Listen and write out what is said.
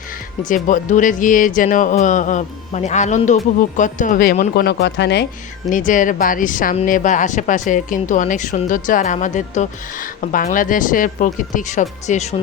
যে দূরে গিয়ে যেন মানে আনন্দ উপভোগ করতে হবে এমন কোনো কথা নেই। নিজের বাড়ির সামনে বা আশেপাশে কিন্তু অনেক সৌন্দর্য। আর আমাদের তো বাংলাদেশের প্রকৃতিক সবচেয়ে সুন্দর।